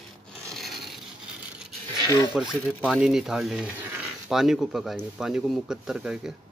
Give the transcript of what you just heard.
इसके ऊपर से फिर पानी निथार लेंगे, पानी को पकाएंगे, पानी को मुकत्तर करके।